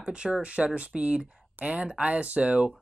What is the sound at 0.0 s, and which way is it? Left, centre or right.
Speech, right.